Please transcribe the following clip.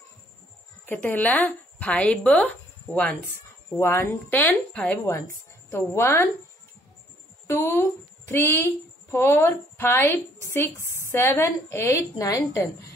କେତେ ହେଲା? 5 ones, 1 10, 5 ones। ତ 1 2 3 4 5 6 7 8 9 10।